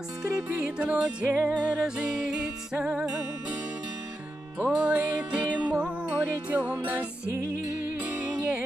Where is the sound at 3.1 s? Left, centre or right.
Right.